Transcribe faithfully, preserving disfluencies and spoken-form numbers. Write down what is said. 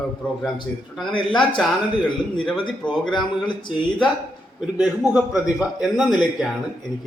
Programme ചെയ്തിട്ടുണ്ട്. അങ്ങനെ എല്ലാ ചാനലുകളിലും നിരവധി പ്രോഗ്രാമുകൾ ചെയ്ത ഒരു ബഹുമുഖ പ്രതിഭ എന്ന നിലയ്ക്കാണ് എനിക്ക്.